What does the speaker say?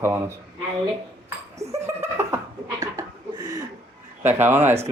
ખાવાનો છે? તાર ખાવાનો આઈસ્ક્રીમ?